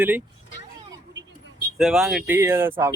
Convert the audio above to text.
சரி வாங்க, டீ ஏதாவது சாப்பிட.